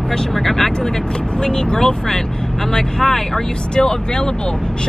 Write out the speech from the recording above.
Question mark. I'm acting like a clingy girlfriend. I'm like, hi, are you still available?